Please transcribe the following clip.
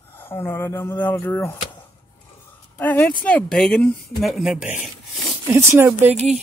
I don't know what I've done without a drill. It's no biggin. No biggin. It's no biggie.